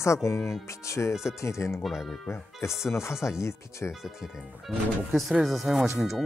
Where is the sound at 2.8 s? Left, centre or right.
Left.